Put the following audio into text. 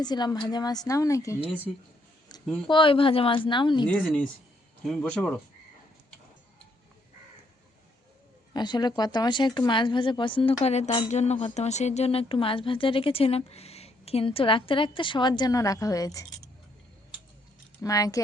ছিলাম ভাজা মাছ নাও নাকি? নিয়েছি। কই ভাজা মাছ নাও নি? নিয়েছি নিয়েছি, তুমি বসে পড়ো। আসলে কর্তামশাই একটু মাছ ভাজা পছন্দ করে, তার জন্য কর্তামশাইয়ের জন্য একটু মাছ ভাজা রেখেছিলাম, কিন্তু রাখতে রাখতে সবার জন্য রাখা হয়েছে। মাকে।